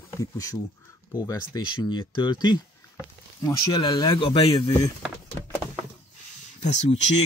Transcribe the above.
Típusú Power Stationjét tölti. Most jelenleg a bejövő feszültség.